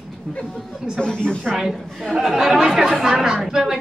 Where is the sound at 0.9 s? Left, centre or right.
Centre.